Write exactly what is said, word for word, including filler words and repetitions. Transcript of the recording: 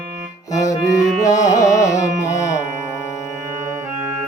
Hare Rama.